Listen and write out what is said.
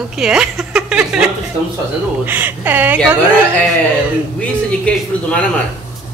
O que é? Enquanto estamos fazendo outro. É, que agora é linguiça de queijo fruto do mar, né, Mara?